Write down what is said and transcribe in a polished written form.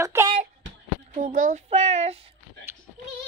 Okay, who goes first? Me.